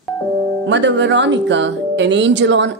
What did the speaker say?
Mother Veronica, an angel on